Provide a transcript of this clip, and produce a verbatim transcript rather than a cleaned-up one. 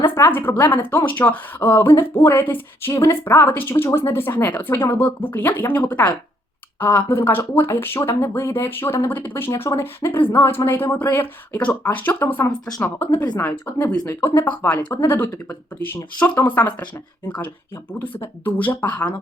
Насправді проблема не в тому, що е, ви не впораєтесь, чи ви не справитесь, чи ви чогось не досягнете. От сьогодні у мене був, був клієнт, і я в нього питаю. А, ну він каже: от, а якщо там не вийде, якщо там не буде підвищення, якщо вони не признають мене і той мій проєкт. Я кажу: а що в тому самого страшного? От не признають, от не визнають, от не похвалять, от не дадуть тобі підвищення. Що в тому саме страшне? Він каже: я буду себе дуже погано.